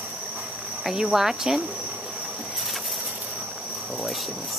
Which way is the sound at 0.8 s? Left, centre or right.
Centre.